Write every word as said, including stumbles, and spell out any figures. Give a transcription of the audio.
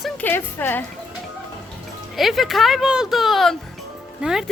Ki Efe? Efe kayboldun. Nerede?